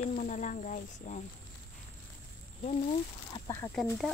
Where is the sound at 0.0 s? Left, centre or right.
Left.